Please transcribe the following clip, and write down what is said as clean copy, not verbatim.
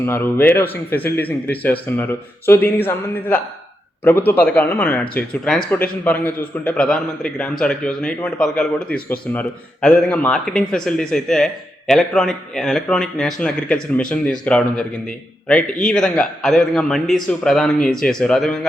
Wear housing facilities increase చేస్తున్నారు. So దీనికి సంబంధించిన ప్రభుత్వ పథకాలను మనం యాడ్ చేయొచ్చు. ట్రాన్స్పోర్టేషన్ పరంగా చూసుకుంటే ప్రధానమంత్రి గ్రామ సడక్ యోజన ఇటువంటి పథకాలు కూడా తీసుకొస్తున్నారు. అదేవిధంగా మార్కెటింగ్ ఫెసిలిటీస్ అయితే electronic national agriculture machine తీసుకురావడం జరిగింది, రైట్. ఈ విధంగా అదేవిధంగా మండీస్ ప్రధానంగా ఇది చేశారు. అదేవిధంగా.